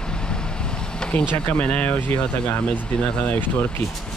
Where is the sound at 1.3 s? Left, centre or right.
Left.